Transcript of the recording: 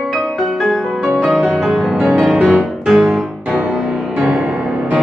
(no speech)